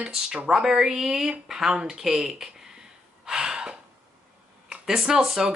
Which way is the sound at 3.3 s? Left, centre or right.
Centre.